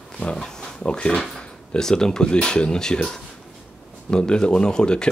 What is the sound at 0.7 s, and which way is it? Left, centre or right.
Speech, centre.